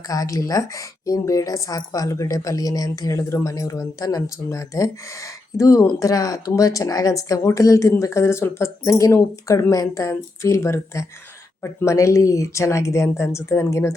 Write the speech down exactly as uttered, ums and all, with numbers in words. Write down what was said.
ಆಗಲಿಲ್ಲ. ಏನು ಬೇಡ ಸಾಕು ಆಲೂಗಡ್ಡೆ ಪಲ್ಯನೇ ಅಂತ ಹೇಳಿದ್ರು ಮನೆಯವರು ಅಂತ ನಾನು ಸುಮ್ಮನಾದೆ. ಇದು ಒಂಥರ ತುಂಬ ಚೆನ್ನಾಗಿ ಅನಿಸುತ್ತೆ. ಹೋಟೆಲಲ್ಲಿ ತಿನ್ನಬೇಕಾದ್ರೆ ಸ್ವಲ್ಪ ನನಗೇನೋ ಉಪ್ಪು ಕಡಿಮೆ ಅಂತ ಫೀಲ್ ಬರುತ್ತೆ, ಬಟ್ ಮನೇಲಿ ಚೆನ್ನಾಗಿದೆ ಅಂತ ಅನಿಸುತ್ತೆ ನನಗೇನೋ.